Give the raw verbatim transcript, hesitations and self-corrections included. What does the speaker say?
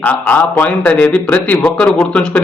ఆ- ఆ పాయింట్ అనేది ప్రతి ఒక్కరు గుర్తుంచుకొని.